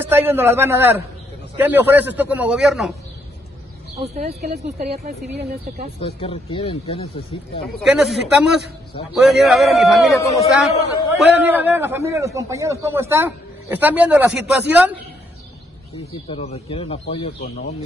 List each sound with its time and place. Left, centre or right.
0.0 s a man's voice: centre
4.0 s speech: right
6.2 s speech: centre
7.8 s a man's voice: centre
16.1 s speech: centre